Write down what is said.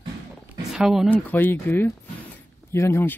사원은 거의 이런 형식.